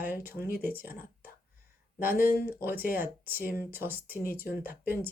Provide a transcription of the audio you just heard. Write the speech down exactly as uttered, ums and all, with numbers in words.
정리되지 않았다. 나는 어제 아침 저스틴이 준 답변지.